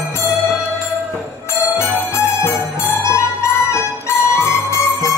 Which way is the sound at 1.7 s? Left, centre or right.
Left.